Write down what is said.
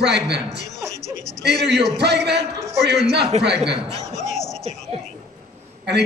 Pregnant. Either you're pregnant or you're not pregnant. Alebo nie ste tehotní. And he